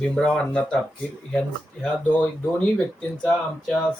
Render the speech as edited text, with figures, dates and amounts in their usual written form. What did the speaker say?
भीमराव अण्णा तापकीर ह्या दोन्ही व्यक्तींचा आमच्या.